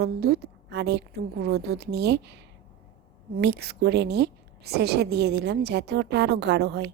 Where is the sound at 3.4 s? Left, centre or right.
Right.